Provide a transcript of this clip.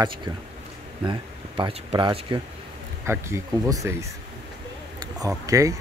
Prática, né? A parte prática aqui com vocês. Ok?